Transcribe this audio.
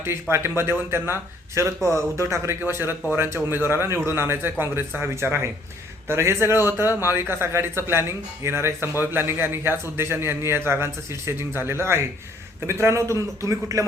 पाठिंबा देऊन त्यांना उद्धव ठाकरे किंवा शरद पवारांच्या उमेदवाराला निवडून आणायचं आहे, काँग्रेसचा हा विचार आहे. तर हे सगळं होतं महाविकास आघाडीचं प्लॅनिंग, येणारे संभाव्य प्लॅनिंग आहे आणि ह्याच उद्देशाने यांनी या जागांचं सीट शेअरिंग झालेलं आहे. तर मित्रांनो, तुम्ही कुठल्या